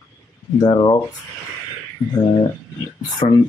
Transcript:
The rock, the front.